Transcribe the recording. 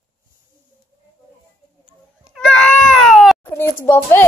No! It's buffet.